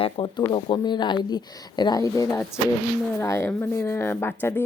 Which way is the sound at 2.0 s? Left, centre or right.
Left.